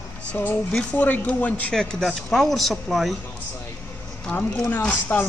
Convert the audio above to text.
So before I go and check that power supply, I'm gonna install